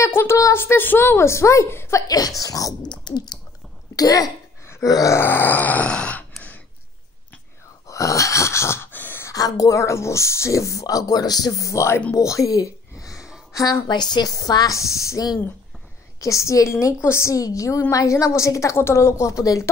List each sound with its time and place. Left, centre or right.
0.1 s a woman's voice: left
2.0 s speech: left
2.4 s speech: left
3.9 s speech: left
5.1 s grunt: left; by 6.2 s centre
7.8 s gasp: left
8.9 s gasp: left
9.3 s speech: left
12.2 s a sound: left
14.2 s a woman's voice: left
16.2 s speech: left
17.3 s speech: left
18.8 s speech: left